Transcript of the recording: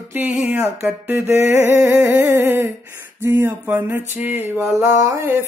छुट्टियां कटदे, जि'यां पंछी वाला।